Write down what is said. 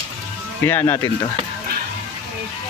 Lihaan natin to.